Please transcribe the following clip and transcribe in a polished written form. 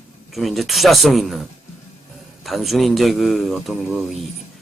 좀 이제 투자성 있는, 단순히 이제 그 어떤 그